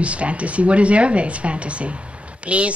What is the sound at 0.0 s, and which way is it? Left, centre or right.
Speech, right.